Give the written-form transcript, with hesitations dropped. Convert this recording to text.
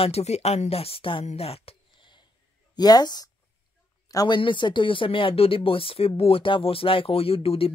Want you to understand that. Yes? And when me say to you, say me I do the bus for both of us like how you do the